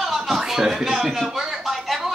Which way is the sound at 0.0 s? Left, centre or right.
Centre.